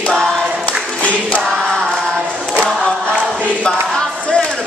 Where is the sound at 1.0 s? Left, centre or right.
Left.